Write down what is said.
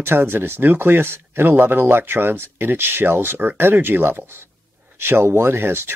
Protons in its nucleus and 11 electrons in its shells or energy levels. Shell 1 has 2